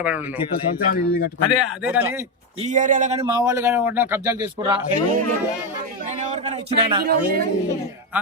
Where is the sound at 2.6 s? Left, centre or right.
Right.